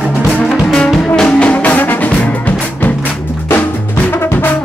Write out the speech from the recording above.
(no speech)